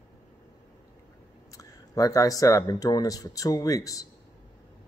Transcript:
Like I said, I've been doing this for 2 weeks.